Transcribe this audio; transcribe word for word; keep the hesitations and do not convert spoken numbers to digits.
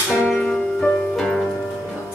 (no speech)